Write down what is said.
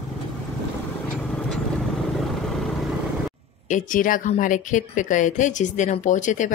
ये चिराग हमारे खेत पे गए थे। जिस दिन हम पहुंचे थे।